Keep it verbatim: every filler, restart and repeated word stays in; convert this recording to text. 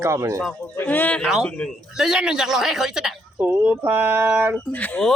ก็มัน เอาแล้วยังอยากลองให้เขาอีกสัก ผู้พาน โอ้